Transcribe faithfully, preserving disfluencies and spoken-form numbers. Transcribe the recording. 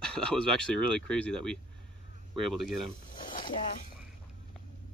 That was actually really crazy that we were able to get him. Yeah.